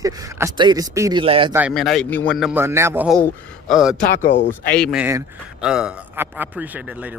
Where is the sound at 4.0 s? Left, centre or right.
Left.